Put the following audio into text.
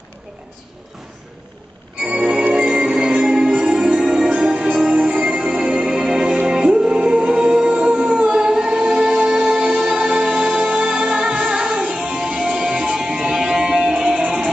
お願いします。